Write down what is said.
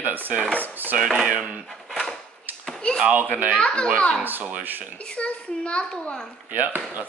That says sodium alginate working solution. This is another one. Yep, that's